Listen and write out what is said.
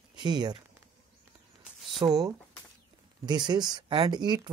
here. So this is, and it